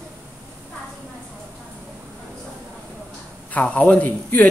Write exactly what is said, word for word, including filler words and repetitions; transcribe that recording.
大静脉才有瓣膜吗？还是小静脉也有瓣膜？好好问题，越。